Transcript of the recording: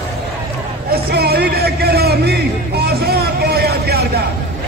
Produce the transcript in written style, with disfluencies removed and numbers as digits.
اسماعیل گرامی آزاد باید گردد.